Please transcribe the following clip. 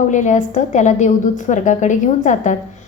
असतं, त्याला देवदूत स्वर्गाकडे घेऊन जातात.